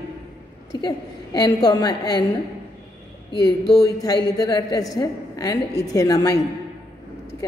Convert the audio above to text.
ठीक है, N, N, ये दो इथाइल इधर अटैच है, एंड इथेनामाइन, ठीक है।